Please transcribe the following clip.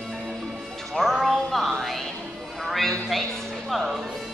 Twirl vine through face close.